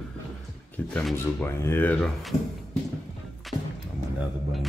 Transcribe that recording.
Aqui temos o banheiro. Dá uma olhada no banheiro.